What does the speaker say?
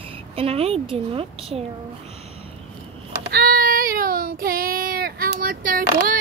And I do not care. I don't care. I want their.